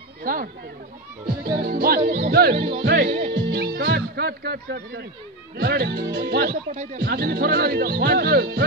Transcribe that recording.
Sound. 1 2 3 cut cut cut cut cut. Ready. 1 हात थोरै नदिन्छ। 1 2।